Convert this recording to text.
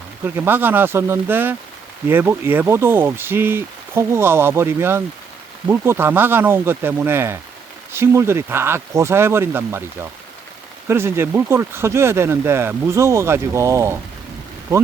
그렇게 막아놨었는데 예보도 없이 폭우가 와버리면 물고 다 막아놓은 것 때문에 식물들이 다 고사해 버린단 말이죠. 그래서 이제 물꼬를 터줘야 되는데 무서워 가지고.